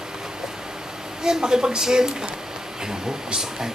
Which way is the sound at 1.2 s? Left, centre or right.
Right.